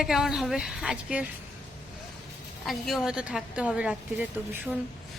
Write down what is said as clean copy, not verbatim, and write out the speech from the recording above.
কেমন হবে আজকেও হয়তো থাকতে হবে রাত্রিরে, তো ভীষণ।